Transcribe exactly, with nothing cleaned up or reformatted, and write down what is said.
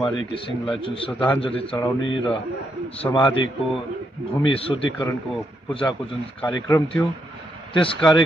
कुमारी घिसिङलाई जुन श्रद्धाञ्जली चढाउने र समाधिको भूमि शुद्धिकरणको पूजाको जुन कार्यक्रम थियो, त्यस कार्य।